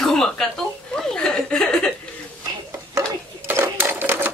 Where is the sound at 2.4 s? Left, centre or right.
Right.